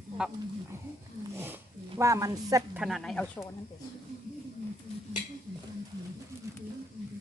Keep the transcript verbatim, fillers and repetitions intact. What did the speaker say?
เอา ว่ามันแซ่บขนาดไหนเอาโชว์นั่นไปชิม